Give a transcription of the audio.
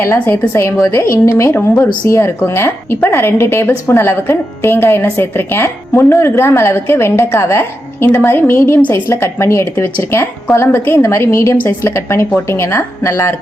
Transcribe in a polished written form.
எல்லாம் சேர்த்து செய்யும்போது இன்னுமே ரொம்ப ருசியா இருக்குங்க. இப்போ நான் 2 டேபிள் ஸ்பூன் அளவுக்கு தேங்காய் எண்ணெய் சேர்த்திருக்கேன். 300 கிராம் அளவுக்கு வெண்டைக்காவை இந்த மாதிரி மீடியம் சைஸ்ல கட் பண்ணி எடுத்து வச்சிருக்கேன். குழம்புக்கு இந்த மாதிரி மீடியம் சைஸ்ல கட் பண்ணி போட்டீங்கன்னா நல்லா இருக்கும்.